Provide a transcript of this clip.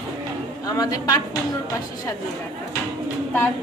আমাদের পাটপূর্ণর পাশে সাজিয়ে রাখা। তার।